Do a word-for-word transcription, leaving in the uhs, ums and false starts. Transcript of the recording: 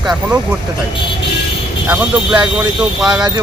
এখনও ঘটতে থাকে। এখন তো ব্ল্যাক মানিতেও পাওয়া গেছে।